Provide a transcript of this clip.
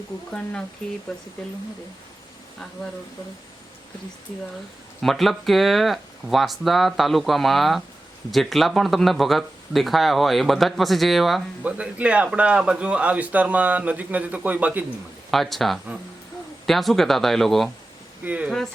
કુકણ નાખી, પછી પેલું શું રે, આહવા રોડ પર ક્રિસ્તી વાળું. મતલબ કે વાંસદા તાલુકામાં જેટલા પણ તમને ભગત દેખાયા હોય એ બધા જ પછી જે એવા? બધા, એટલે આપણા આ બાજુ આ વિસ્તારમાં નજીક નજીક તો કોઈ બાકી જ નહીં મળે. અચ્છા, ત્યાં શું કહેતા હતા એ લોકો? કે.